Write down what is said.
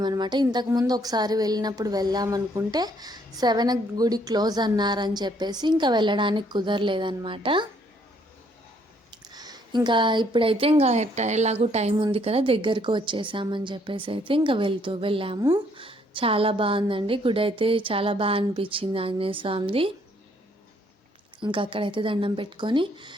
అనమాట. ఇంతకుముందు ఒకసారి వెళ్ళినప్పుడు వెళ్దాం అనుకుంటే 7 గుడి క్లోజ్ అన్నారని చెప్పేసి ఇంకా వెళ్ళడానికి కుదరలేదనమాట. ఇంకా ఇప్పుడైతే ఇంకా ఎలాగో టైం ఉంది కదా, దగ్గరకు వచ్చేసామని చెప్పేసి అయితే ఇంకా వెళ్ళాము. చాలా బాగుందండి గుడి అయితే, చాలా బాగా అనిపించింది ఆంజనేయ స్వామిది. ఇంకా అక్కడైతే దండం పెట్టుకొని.